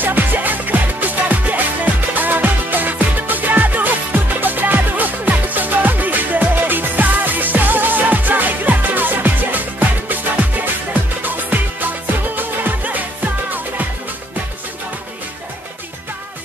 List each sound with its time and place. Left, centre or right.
0.0 s music: right